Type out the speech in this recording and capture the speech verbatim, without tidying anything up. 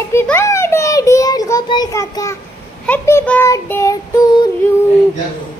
Happy birthday, dear Gopal Kaka. Happy birthday to you.